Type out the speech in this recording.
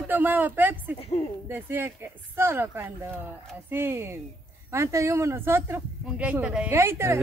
Tomaba Pepsi, decía que solo cuando así, antes íbamos nosotros, un Gatorade. Gatorade.